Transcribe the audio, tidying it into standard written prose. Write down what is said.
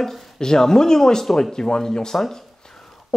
J'ai un monument historique qui vaut 1,5 million.